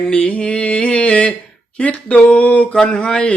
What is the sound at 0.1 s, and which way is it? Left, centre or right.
Mantra, left.